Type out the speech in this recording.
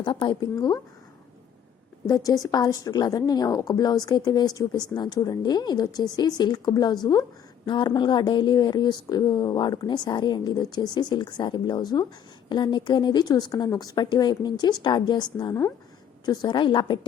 కదా పైపింగు. ఇది వచ్చేసి పాలిస్టర్ క్లాత్ అని నేను ఒక బ్లౌజ్కి అయితే వేసి చూపిస్తున్నాను చూడండి. ఇది వచ్చేసి సిల్క్ బ్లౌజు, నార్మల్గా daily wear use వాడుకునే శారీ అండి. ఇది వచ్చేసి సిల్క్ శారీ బ్లౌజు. ఇలా నెక్ అనేది చూసుకున్నాను, ఉక్స్ పట్టి వైపు నుంచి స్టార్ట్ చేస్తున్నాను. చూసారా, ఇలా.